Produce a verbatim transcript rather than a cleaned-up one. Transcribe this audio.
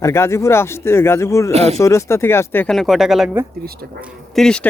আর গাজীপুর আসতে, গাজীপুর চৌরাস্তা থেকে আসতে এখানে কয় টাকা লাগবে? তিরিশ টাকা। তিরিশ টাকা।